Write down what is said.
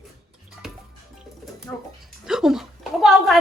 어머. 어고.